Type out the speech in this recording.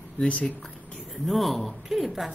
Y dice, no. ¿Qué le pasa?